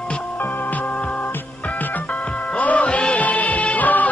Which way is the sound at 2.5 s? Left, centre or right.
Left.